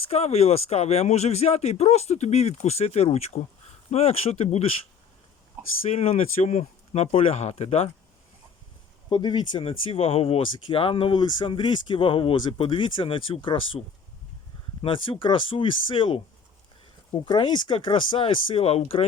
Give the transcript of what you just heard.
Ласкавий, ласкавий, а може взяти і просто тобі відкусити ручку. Ну, якщо ти будеш сильно на цьому наполягати, да? Подивіться на ці ваговозики, а новоолександрійські ваговози, подивіться на цю красу. На цю красу і силу. Українська краса і сила.